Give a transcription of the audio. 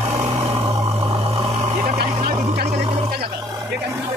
ये गाड़ी चला, दू गाड़ी का लेके चल जाता। ये गाड़ी।